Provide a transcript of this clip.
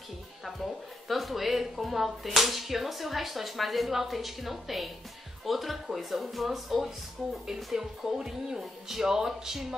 Aqui, tá bom? Tanto ele como o Authentic, eu não sei o restante, mas ele o Authentic não tem. Outra coisa, o Vans Old Skool, ele tem um courinho de ótima